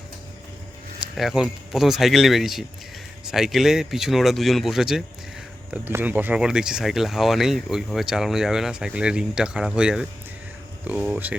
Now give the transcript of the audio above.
এখন প্রথমে সাইকেল নিয়ে বেরিয়েছি। সাইকেলে পিছনে ওরা দুজন বসেছে। তা দুজন বসার পর দেখছি সাইকেলে হাওয়া নেই, ওইভাবে চালানো যাবে না, সাইকেলের রিংটা খারাপ হয়ে যাবে। তো সে।